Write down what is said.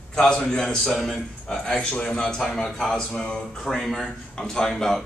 Cosmo and Janice Sediman. Actually, I'm not talking about Cosmo Kramer. I'm talking about